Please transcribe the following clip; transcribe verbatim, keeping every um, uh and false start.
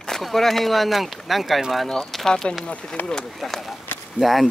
ここら辺は何何回もあのカートに乗せてうろうろしたから。なん。